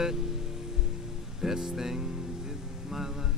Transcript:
Best things in my life.